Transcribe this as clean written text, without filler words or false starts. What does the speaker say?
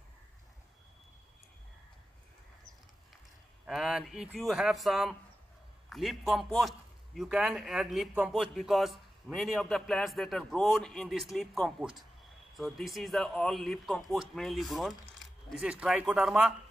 And if you have some leaf compost, you can add leaf compost, because many of the plants that are grown in this leaf compost. So this is the all leaf compost mainly grown. This is trichoderma.